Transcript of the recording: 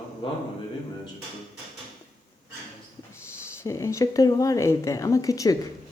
Var mı? Vereyim mi enjektör? Şey, enjektör var evde ama küçük.